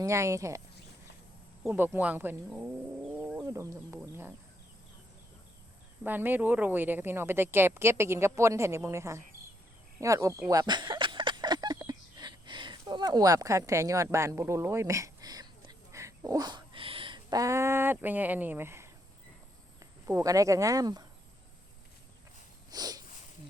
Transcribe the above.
ใหญ่แท้ ผู้บกม่วงเพิ่นโอ้ยอุดมสมบูรณ์ค่ะ บ้านไม่รู้โรยเด้อค่ะพี่น้องไปแต่เก็บไปกินกับป่นแท้นี่เบิ่งเลยค่ะ ยอดอวบๆ มาอวบคักแท้ยอดบานบ่รู้โรยแหม โอ้ ปาดเป็นไงอันนี้แหม ปลูกอะไรก็งาม